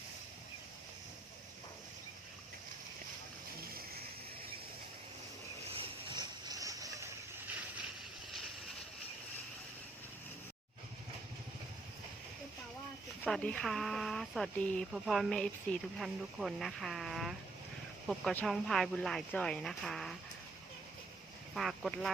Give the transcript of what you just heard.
สวัสดีค่ะ สวัสดีพ่อพ่อแม่ FC ทุกท่านทุกคนนะคะ พบกับช่องพายบุญหลายจ่อยนะคะ ฝากกดไล